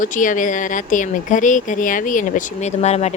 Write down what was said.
પહોંચી આવ્યા રાતે અમે ઘરે. ઘરે આવી અને પછી મેં તો મારા માટે.